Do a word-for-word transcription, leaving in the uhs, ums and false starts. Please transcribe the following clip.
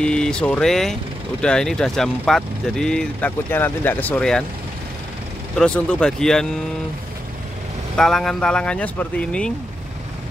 Sore, udah ini udah jam empat, jadi takutnya nanti tidak kesorean. Terus untuk bagian talangan-talangannya seperti ini.